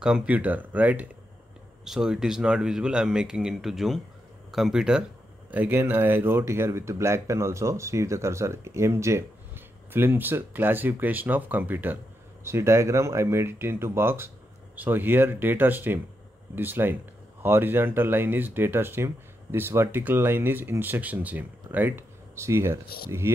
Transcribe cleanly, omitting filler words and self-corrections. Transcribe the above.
Computer, right? So it is not visible, I am making into zoom. Computer. Again I wrote here with the black pen also. See the cursor, MJ Films classification of computer. See diagram, I made it into box. So here data stream, this line, horizontal line is data stream, this vertical line is instruction stream, right? See here.